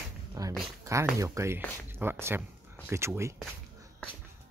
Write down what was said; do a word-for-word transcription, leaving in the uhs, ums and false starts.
À, khá là nhiều cây này. Các bạn xem cây chuối.